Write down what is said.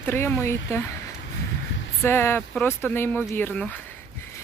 Підтримуєте. Це просто неймовірно.